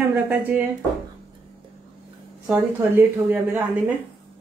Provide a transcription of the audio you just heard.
Amrita ji, sorry थोड़ा late हो गया मेरा आने में।